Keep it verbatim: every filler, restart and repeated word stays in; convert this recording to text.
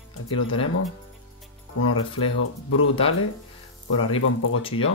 Aquí lo tenemos, con unos reflejos brutales, por arriba un poco chillón.